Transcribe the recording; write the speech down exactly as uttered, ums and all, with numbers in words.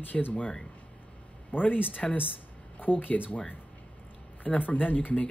Kids wearing? What are these tennis cool kids wearing? And then from then you can make